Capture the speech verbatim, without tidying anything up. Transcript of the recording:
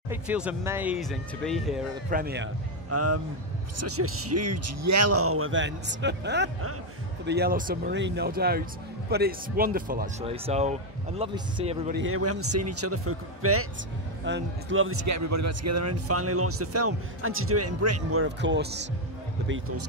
It feels amazing to be here at the premiere. Um, such a huge yellow event for the Yellow Submarine, no doubt. But it's wonderful, actually. So, and lovely to see everybody here. We haven't seen each other for a bit, and it's lovely to get everybody back together and finally launch the film. And to do it in Britain, where, of course, the Beatles